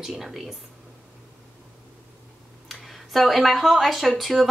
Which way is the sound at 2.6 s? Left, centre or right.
Centre.